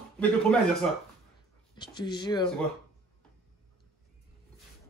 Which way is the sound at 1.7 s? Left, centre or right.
Centre.